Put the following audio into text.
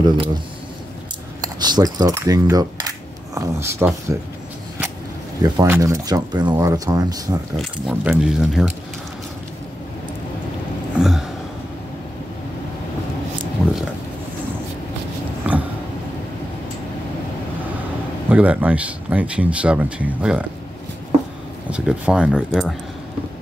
Of the slicked up, dinged up stuff that you find in a junk bin a lot of times. I got a couple more Benjis in here. What is that? Look at that nice 1917. Look at that. That's a good find right there.